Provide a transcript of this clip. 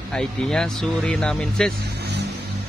ID-nya Surinamensis.